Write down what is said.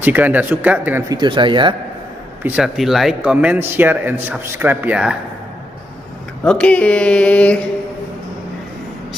Jika Anda suka dengan video saya, bisa di like, comment, share, and subscribe ya. Oke.